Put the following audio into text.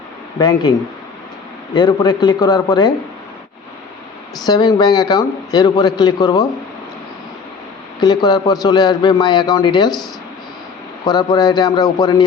Banking, এর উপরে click করার পরে saving bank account, এর উপরে ক্লিক করব। ক্লিক করার পর চলে আসবে my account details. করার পরে এটা আমরা উপরে নিয়ে।